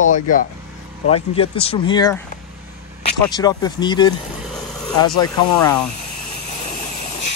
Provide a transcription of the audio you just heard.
All I got. But I can get this from here, touch it up if needed as I come around.